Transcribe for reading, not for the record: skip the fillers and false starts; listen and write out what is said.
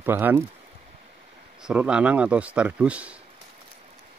Bahan serut lanang atau sterdus.